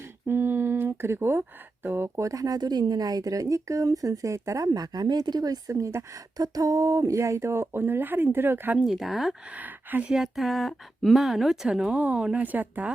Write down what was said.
그리고 또 꽃 하나 둘 있는 아이들은 입금 순서에 따라 마감해 드리고 있습니다. 토톰 이 아이도 오늘 할인 들어갑니다. 하시아타 15,000원. 하시아타.